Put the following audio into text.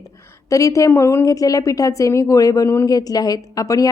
तर इथे मळून घेतलेल्या पिठाचे मी गोळे बनवून घेतले आहेत. आपण या